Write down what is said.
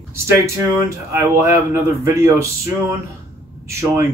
Stay tuned. I will have another video soon showing